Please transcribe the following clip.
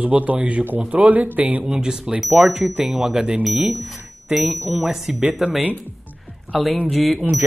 Os botões de controle, tem um DisplayPort, tem um HDMI, tem um USB também, além de um